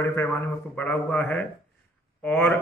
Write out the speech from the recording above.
बड़े पैमाने पर बढ़ा हुआ है और।